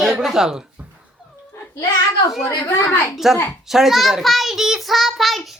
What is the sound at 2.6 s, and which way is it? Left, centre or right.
Speech, left.